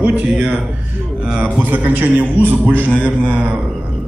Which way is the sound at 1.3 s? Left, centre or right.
Right.